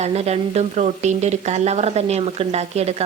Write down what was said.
രണ്ടും പ്രോട്ടീന്റെ ഒരു കലവറ തന്നെ നമുക്ക് ഉണ്ടാക്കിയെടുക്കാം.